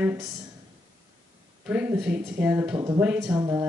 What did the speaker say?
Bring the feet together, put the weight on the